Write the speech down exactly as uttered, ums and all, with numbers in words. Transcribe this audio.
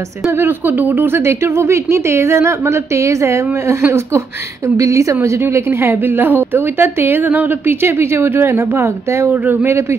से। मैं फिर उसको दूर दूर से देखती हूँ, वो भी इतनी तेज़ है ना, मतलब तेज़ है, मैं उसको बिल्ली समझ रही हूँ लेकिन है बिल्ला हो, तो वो इतना तेज़ है ना, मतलब पीछे पीछे वो जो है ना भागता है और मेरे पीछे।